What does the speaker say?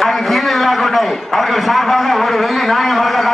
கீழே கொண்டை அவர்கள் சார்பாக ஒரு வெள்ளி நாணயம் வழங்க.